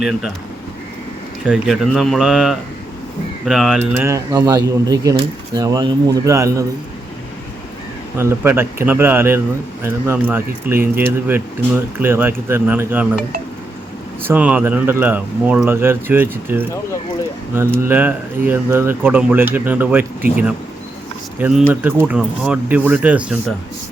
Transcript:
കേട്ടാ. ഷൈച്ചേട്ടൻ നമ്മളെ ബ്രാലിനെ നന്നാക്കിക്കൊണ്ടിരിക്കുകയാണ്. ഞാൻ വാങ്ങിയ 3 ബ്രാലിനത് നല്ല പിടയ്ക്കണ ബ്രാലായിരുന്നു. അതിനെ നന്നാക്കി ക്ലീൻ ചെയ്ത് വെട്ടി ക്ലിയറാക്കി തന്നെയാണ് കാണുന്നത്. സാധനം ഉണ്ടല്ലോ, മുളക് അരച്ച് വെച്ചിട്ട് നല്ല ഈ എന്താ കുടംപുളിയൊക്കെ ഇട്ടിട്ട് വറ്റിക്കണം, എന്നിട്ട് കൂട്ടണം. അടിപൊളി ടേസ്റ്റ് ഉണ്ടാ.